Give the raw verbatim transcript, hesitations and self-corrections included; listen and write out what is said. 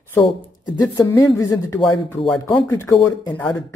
So that's the main reason that why we provide concrete cover in order to